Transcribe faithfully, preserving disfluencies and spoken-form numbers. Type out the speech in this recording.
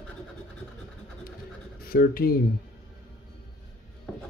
thirteen.